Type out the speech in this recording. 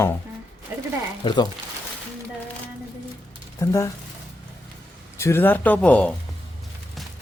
എടുക്കട്ടെ? എടുത്തോ. എന്താണിത്? ഇതെന്താ, ചുരിദാർ ടോപ്പോ?